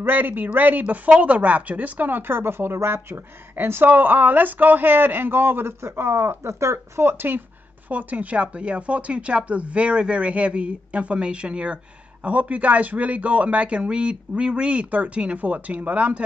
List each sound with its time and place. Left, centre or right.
0.0 s a man's voice: right
3.9 s a man's voice: right
5.9 s speech: right
7.0 s speech: right
7.9 s speech: right
15.3 s speech: right